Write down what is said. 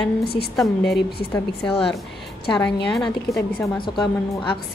Sistem dari sistem Bigseller. Caranya nanti kita bisa masuk ke menu aksi.